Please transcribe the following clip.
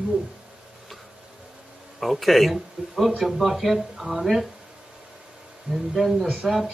Move. Okay. And you hook a bucket on it, and then the sap.